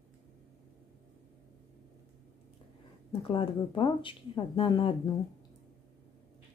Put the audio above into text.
Накладываю палочки одна на одну.